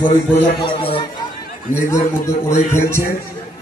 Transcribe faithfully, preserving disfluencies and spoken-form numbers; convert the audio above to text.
Sorry, বোঝাপড়াটা নিজেদের মধ্যে করেই খেলছে।